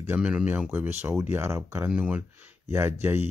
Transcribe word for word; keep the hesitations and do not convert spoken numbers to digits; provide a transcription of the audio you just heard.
Gambianol mi ye ko be Saudi Arab karandiŋol ya jayi.